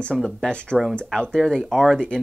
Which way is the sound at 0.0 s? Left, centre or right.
Centre.